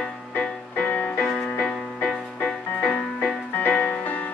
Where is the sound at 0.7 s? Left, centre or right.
Left.